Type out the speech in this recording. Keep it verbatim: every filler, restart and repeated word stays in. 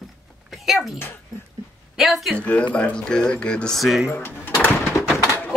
Period. That was cute. Good. Life is good. Good to see you.